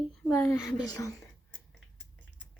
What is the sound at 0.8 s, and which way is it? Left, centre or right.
Speech, centre.